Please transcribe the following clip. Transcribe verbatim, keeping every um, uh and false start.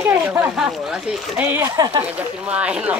Bola sih. Iya. Ngajakin main loh.